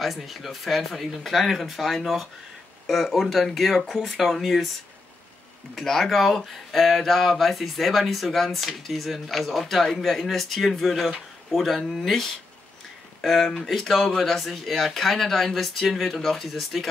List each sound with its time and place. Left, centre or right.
0.0 s speech: centre
5.9 s speech: centre